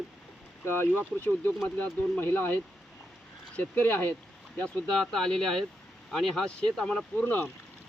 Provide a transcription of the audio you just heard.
युवा कृषी उद्योगमधल्या दोन महिला आहेत, शेतकरी आहेत, त्यासुद्धा आता आलेल्या आहेत आणि हा शेत आम्हाला पूर्ण.